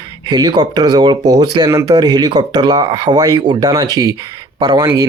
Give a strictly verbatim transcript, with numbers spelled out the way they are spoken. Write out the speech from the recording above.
हेलिकॉप्टरजवळ पोहोचल्यानंतर हेलिकॉप्टरला हवाई उड्डाणाची परवानगी.